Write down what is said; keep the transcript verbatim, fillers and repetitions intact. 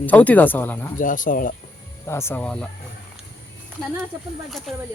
ಚೌತಿ ದಾಸವಾಳನ? ದಾಸವಾಳ. ದಾಸವಾಳ. ನನ್ನ ಚಪ್ಪಲ್.